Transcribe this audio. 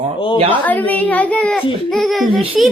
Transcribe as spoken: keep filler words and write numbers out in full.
யார்?